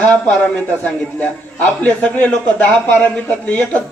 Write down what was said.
10 पारामिता सांगितल्या. आपले सगळे लोक 10 पारामितातले एकच.